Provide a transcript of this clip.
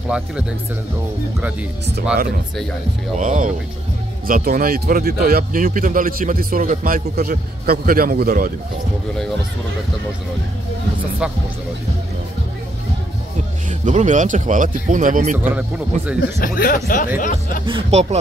Platile da im se ugradi materice i jajnice. Ja Wow. Zato ona i tvrdi to. Ja nju pitam da li će imati surogat majku, kaže, kako kad ja mogu da rodim? Što bi ona imala surogat kad može da rodi? Sad svako može da rodi. Dobro, Milanče, hvala ti puno. Evo mi Isto, Gorane, puno posla, ideš u Budimpeštu, ne ideš. Popla.